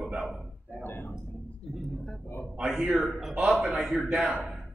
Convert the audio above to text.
About? Down. I hear up and I hear down.